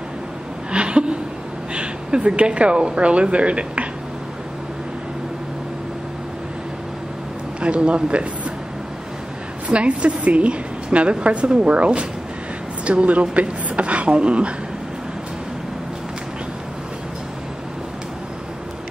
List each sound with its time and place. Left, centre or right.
0.7 s a sound: right
1.7 s a woman's voice: right
7.6 s speech: right
9.7 s a woman's voice: right